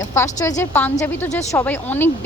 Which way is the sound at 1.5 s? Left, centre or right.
Centre.